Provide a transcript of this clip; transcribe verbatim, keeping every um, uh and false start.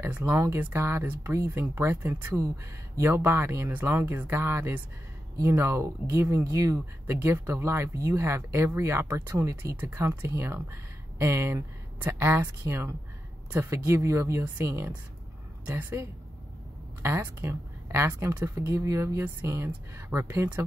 As long as God is breathing breath into your body, and as long as God is, you know, giving you the gift of life, you have every opportunity to come to him and to ask him to forgive you of your sins. That's it. Ask him. Ask him to forgive you of your sins. Repent of